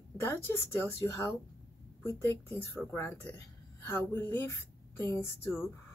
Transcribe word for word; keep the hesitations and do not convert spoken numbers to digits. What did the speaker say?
That just tells you how we take things for granted, how we leave things to